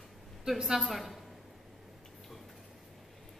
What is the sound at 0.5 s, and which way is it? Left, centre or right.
Speech, centre.